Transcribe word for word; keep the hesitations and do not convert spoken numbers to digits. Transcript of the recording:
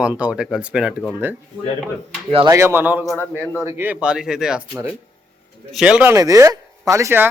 అంతా ఒకటే కలిసిపోయినట్టుగా ఉంది. ఇక అలాగే మన వాళ్ళు కూడా మెయిన్ డోర్కి పాలిష్ అయితే వేస్తున్నారు. షేల్రా అనేది పాలిషా?